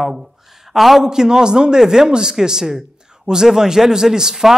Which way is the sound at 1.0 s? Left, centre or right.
Centre.